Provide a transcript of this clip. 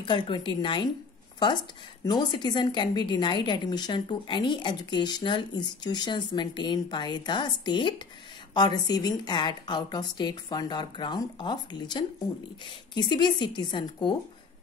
Article 29 first, no citizen can be denied admission to any educational institutions maintained by the state or receiving aid out of state fund on ground of religion only. किसी भी citizen को